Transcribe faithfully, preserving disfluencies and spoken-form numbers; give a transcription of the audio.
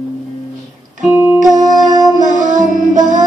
깜깜한 밤.